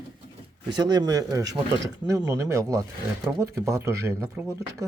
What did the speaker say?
Взяли ми шматочок, ну не ми, а Влад, проводки, багатожильна проводочка.